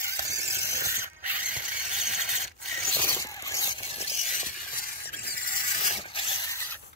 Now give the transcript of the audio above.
(no speech)